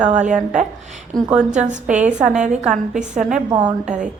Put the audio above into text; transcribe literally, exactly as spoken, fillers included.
కావాలి అంటే ఇంకొంచెం స్పేస్ అనేది కనిపిస్తేనే బాగుంటుంది.